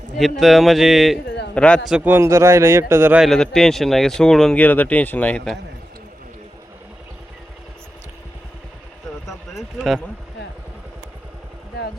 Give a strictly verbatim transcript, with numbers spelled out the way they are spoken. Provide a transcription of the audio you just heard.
इथं म्हणजे रातचं कोण जर राहिलं, एकटं जर राहिलं तर टेन्शन नाही, सोडून गेलं तर टेन्शन नाही इथं. चला, चालतंय, हा. मग. जा.